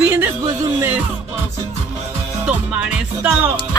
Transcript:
Fin, después de un mes puedo tomar esto.